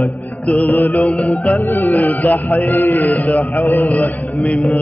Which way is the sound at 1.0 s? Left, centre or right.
Left.